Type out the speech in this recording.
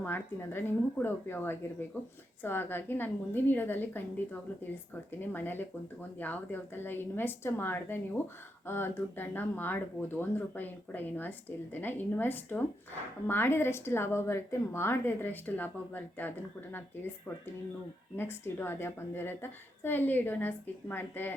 ಮಾಡ್ತೀನಿ ಅಂದರೆ ನಿಮಗೂ ಕೂಡ ಉಪಯೋಗ ಆಗಿರಬೇಕು. ಸೊ ಹಾಗಾಗಿ ನಾನು ಮುಂದಿನ ವಿಡಿಯೋದಲ್ಲಿ ಖಂಡಿತವಾಗ್ಲೂ ತಿಳಿಸ್ಕೊಡ್ತೀನಿ, ಮನೇಲೇ ಕುಂತ್ಕೊಂಡು ಯಾವ್ದು ಇನ್ವೆಸ್ಟ್ ಮಾಡದೆ ನೀವು ದುಡ್ಡನ್ನು ಮಾಡ್ಬೋದು. ₹1 ಏನು ಕೂಡ ಇನ್ವೆಸ್ಟ್ ಇಲ್ದೇ. ಇನ್ವೆಸ್ಟು ಮಾಡಿದರೆ ಎಷ್ಟು ಲಾಭ ಬರುತ್ತೆ, ಮಾಡದೇ ಇದ್ದರೆ ಎಷ್ಟು ಲಾಭ ಬರುತ್ತೆ, ಅದನ್ನು ಕೂಡ ನಾನು ತಿಳಿಸ್ಕೊಡ್ತೀನಿ. ಇನ್ನು ನೆಕ್ಸ್ಟ್ ವಿಡಿಯೋ ಅದೇ ಬಂದಿರುತ್ತೆ. ಸೊ ಎಲ್ಲಿ ವಿಡಿಯೋನ ಸ್ಕಿಪ್ ಮಾಡಿದೆ.